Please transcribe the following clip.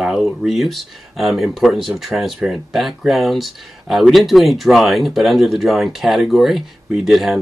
Reuse, importance of transparent backgrounds. We didn't do any drawing, but under the drawing category, we did